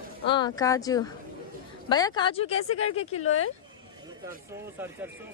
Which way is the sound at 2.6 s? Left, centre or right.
Left.